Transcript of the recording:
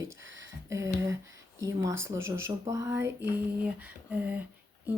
І масло жожоба, і